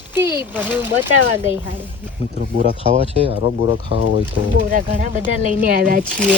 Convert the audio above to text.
પણ હું બતાવવા ગઈ હારે. મિત્રો, બોરા ખાવા છે? હારો બોરા ખાવા હોય તો. બોરા ઘણા બધા લઈને આવ્યા છીએ.